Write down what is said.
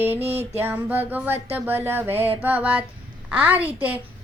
નિત્યમ ભગવત બલ વૈભવાત. આ રીતે.